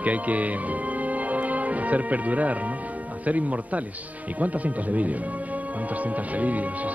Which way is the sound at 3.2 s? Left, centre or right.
Right.